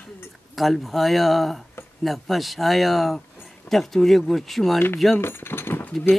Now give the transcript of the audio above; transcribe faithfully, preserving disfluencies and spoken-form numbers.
قلب هایا نفس هایا تختوری گوچمان جم.